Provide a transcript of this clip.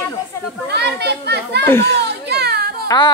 Ah.